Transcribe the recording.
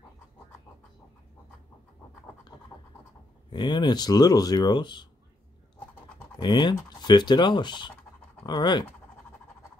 And it's little zeros. And $50. All right.